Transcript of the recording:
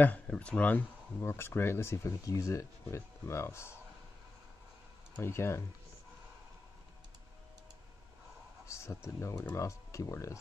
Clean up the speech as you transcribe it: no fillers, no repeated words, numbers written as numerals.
Yeah, it's run. It works great. Let's see if I could use it with the mouse. Oh, you can. Just have to know what your mouse keyboard is.